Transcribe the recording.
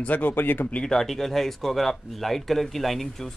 के ऊपर ये कंप्लीट आर्टिकल है। इसको अगर आप लाइट कलर की लाइनिंग चूज़।